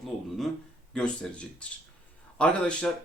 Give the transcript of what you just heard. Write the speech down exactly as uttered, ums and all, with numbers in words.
Olduğunu gösterecektir. Arkadaşlar.